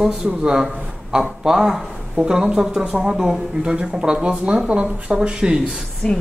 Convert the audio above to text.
Só se usar a pá, porque ela não precisava do transformador. Então eu tinha que comprar duas lâmpadas, a lâmpada custava X. Sim.